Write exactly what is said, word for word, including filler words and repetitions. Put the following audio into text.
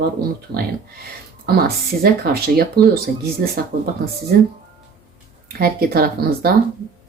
Var, unutmayın. Ama size karşı yapılıyorsa gizli saklı, bakın sizin her iki tarafınızda.